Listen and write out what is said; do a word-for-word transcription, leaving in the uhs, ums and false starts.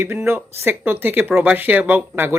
বিভিন্ন সেক্টর থেকে প্রবাসী এবং নাগরিক।